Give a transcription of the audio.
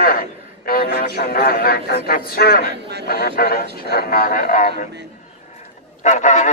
E non ci indurre in tentazione, ma liberaci dal male. Amen. Perdona.